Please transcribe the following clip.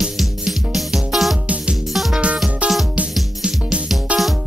(no speech)